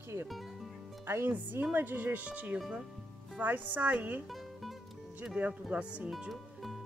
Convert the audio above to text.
Que a enzima digestiva vai sair de dentro do ascídio.